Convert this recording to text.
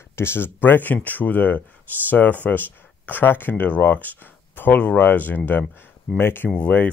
This is breaking through the surface, cracking the rocks, pulverizing them, making way